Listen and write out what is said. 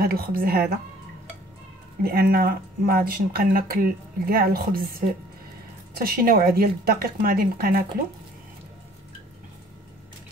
هذا الخبز هذا، لأن ما غاديش نبقى ناكل كاع الخبز، حتى شي نوع ديال الدقيق ما غادي نبقى ناكلو.